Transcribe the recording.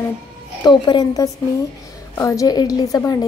आणि तोपर्यंतच मी जे इडलीचं भांडं.